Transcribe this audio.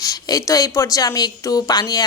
এই তো এই পর্যায়ে আমি একটু পানি।